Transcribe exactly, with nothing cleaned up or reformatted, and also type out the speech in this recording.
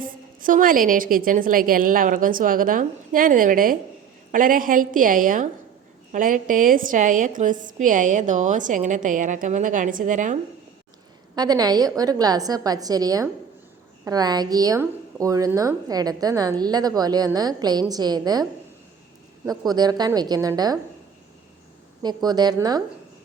സുമാ ലിനേഷ് കിച്ചൺസിലേക്ക് എല്ലാവർക്കും സ്വാഗതം. ഞാനിന്നിവിടെ വളരെ ഹെൽത്തിയായ, വളരെ ടേസ്റ്റായ, ക്രിസ്പിയായ ദോശ എങ്ങനെ തയ്യാറാക്കാമെന്ന് കാണിച്ചു തരാം. അതിനായി ഒരു ഗ്ലാസ് പച്ചരിയും റാഗിയും ഉഴുന്നും എടുത്ത് നല്ലതുപോലെ ഒന്ന് ക്ലീൻ ചെയ്ത് ഒന്ന് കുതിർക്കാൻ വെക്കുന്നുണ്ട്. ഇനി കുതിർന്ന